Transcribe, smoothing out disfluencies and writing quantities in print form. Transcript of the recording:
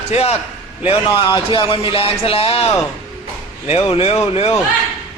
เชือกเร็วหน่อยเอาเชือกไม่มีแรงซะแล้ว เร็วเร็วเร็ว